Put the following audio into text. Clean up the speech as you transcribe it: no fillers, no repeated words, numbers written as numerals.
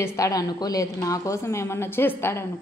చేస్తాడు అనుకోలేదు, నా కోసం ఏమన్నా చేస్తాడు.